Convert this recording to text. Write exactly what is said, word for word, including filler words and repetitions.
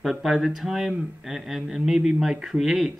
But by the time, and, and maybe might create